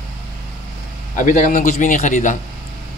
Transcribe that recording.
अभी तक हमने कुछ भी नहीं ख़रीदा।